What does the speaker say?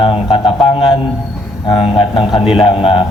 Katapangan at ng kanilang